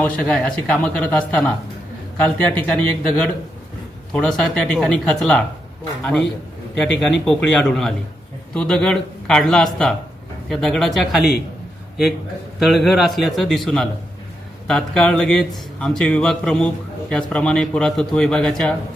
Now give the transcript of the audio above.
आवश्यक आहे अशी कामं करत असताना काल त्या ठिकाणी एक दगड थोडासा त्या ठिकाणी खचला आणि त्या ठिकाणी पोकळी आढळून आली. तो दगड काढला असता त्या दगडाच्या खाली एक तळघर असल्याचं दिसून आलं. तात्काळ लगेच आमचे विभाग प्रमुख, त्याचप्रमाणे पुरातत्व विभागाच्या.